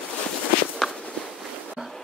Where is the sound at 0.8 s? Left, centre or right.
Centre.